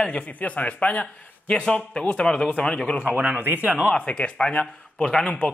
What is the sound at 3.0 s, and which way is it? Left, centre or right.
Speech, right.